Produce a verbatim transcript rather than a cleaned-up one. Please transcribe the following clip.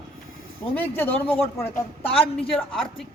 শ্রমিক যে ধর্মঘট করে তার তার নিজের আর্থিক।